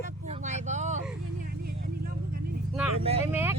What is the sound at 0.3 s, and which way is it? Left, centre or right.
Vehicle, centre.